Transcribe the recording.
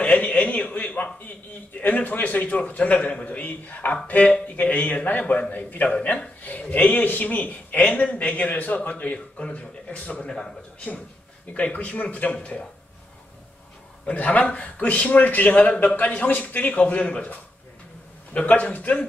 N을 통해서 이쪽으로 전달되는 거죠. 이 앞에 이게 A였나요? 뭐였나요? B라 그러면 A의 힘이 N을 매개로 해서 여기 건너뛰는 거죠. X로 건너가는 거죠. 힘을. 그러니까 그 힘은 부정 못해요. 근데 다만 그 힘을 규정하는 몇 가지 형식들이 거부되는 거죠. 몇 가지 형식들은.